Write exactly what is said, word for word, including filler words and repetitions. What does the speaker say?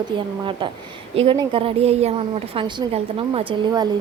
అనమాట. ఇక ఇంకా రెడీ అయ్యామన్నమాట. ఫంక్షన్కి వెళ్తున్నాం మా చెల్లి వాళ్ళ.